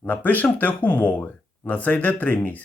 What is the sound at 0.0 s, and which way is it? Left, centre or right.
Speech, left.